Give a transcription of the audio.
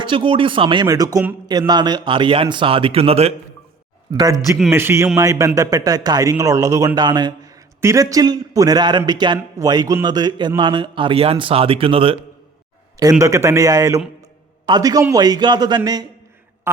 കുറച്ചുകൂടി സമയമെടുക്കും എന്നാണ് അറിയാൻ സാധിക്കുന്നത്. ഡ്രഡ്ജിംഗ് മെഷീനുമായി ബന്ധപ്പെട്ട കാര്യങ്ങളുള്ളതുകൊണ്ടാണ് തിരച്ചിൽ പുനരാരംഭിക്കാൻ വൈകുന്നത് എന്നാണ് അറിയാൻ സാധിക്കുന്നത്. എന്തൊക്കെ തന്നെയായാലും അധികം വൈകാതെ തന്നെ.